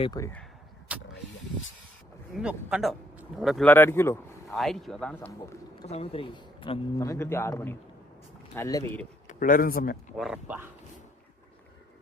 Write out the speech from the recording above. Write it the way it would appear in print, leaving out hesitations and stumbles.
പോയി. ഇന്നു കണ്ടോ? അവിടെ പിള്ളേരായിരിക്കുമല്ലോ. ആയിരിക്കും, അതാണ് സംഭവം. ഇപ്പൊ സമയം എത്രയായി? സമയം കൃത്യം 6 മണി. നല്ല വെയിലും. പിള്ളേരും സമയം. ഉറപ്പാ.